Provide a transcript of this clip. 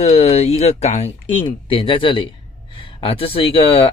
是一个感应点在这里啊，这是一个。